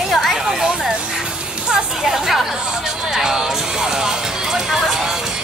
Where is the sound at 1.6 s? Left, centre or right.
Centre.